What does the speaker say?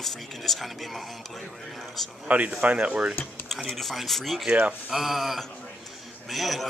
Freak and just kind of being my own player right now. So. How do you define that word? How do you define freak? Yeah. Man.